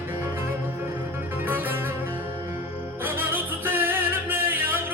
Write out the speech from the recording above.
Aman tut elimle yavrum.